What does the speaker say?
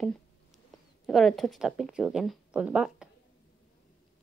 I gotta touch that Pikachu again from the back.